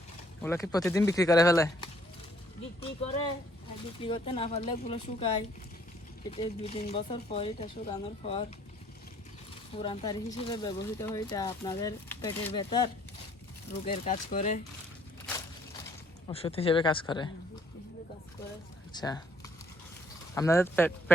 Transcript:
ওগুলো কি প্রতিদিন বিক্রি করে ফেলে? বিক্রি করে, আর বিক্রি করতে না পারলে এগুলো শুকায়। এটা 2-3 বছর পর এটা শুকানোর পর পুরান তারিখ হিসেবে ব্যবহৃত হয়। এটা আপনাদের পেটের ব্যথার রোগের কাজ করে। ওষুধ হিসেবে কাজ করে। হিসেবে কাজ করে। আচ্ছা, আপনাদের।